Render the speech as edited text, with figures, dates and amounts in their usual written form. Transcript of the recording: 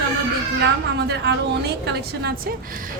আমরা দেখলাম, আমাদের আরও অনেক কালেকশন আছে।